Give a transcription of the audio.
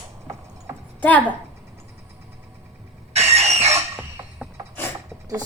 Тебе.